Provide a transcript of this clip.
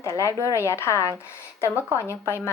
แต่แรกด้วยระยะทาง แต่เมื่อก่อนยังไปมา